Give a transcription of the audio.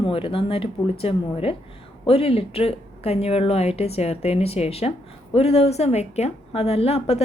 മോര്, നന്നായിട്ട് പുളിച്ച മോര് 1 ലിറ്റർ കഞ്ഞിവെള്ളമായിട്ട് ചേർത്തതിന് ശേഷം ഒരു ദിവസം വയ്ക്കാം. അതല്ല അപ്പം.